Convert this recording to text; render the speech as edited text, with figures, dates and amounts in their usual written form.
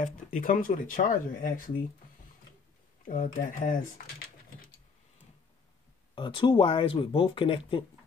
It comes with a charger actually that has two wires with both connected.